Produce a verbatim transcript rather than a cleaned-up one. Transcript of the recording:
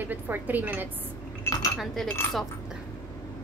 Leave it for three minutes until it's soft.